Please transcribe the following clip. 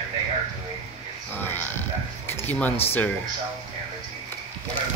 Cookie Monster.